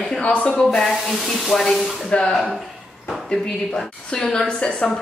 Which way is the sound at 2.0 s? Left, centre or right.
Centre.